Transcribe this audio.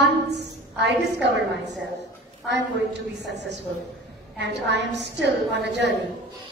Once I discover myself, I'm going to be successful. And I am still on a journey.